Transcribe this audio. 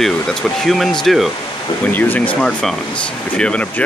That's what humans do when using smartphones. If you have an objection.